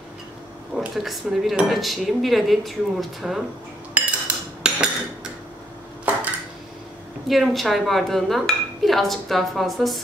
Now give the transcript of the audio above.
Orta kısmını biraz açayım. Bir adet yumurta. Yarım çay bardağından birazcık daha fazla.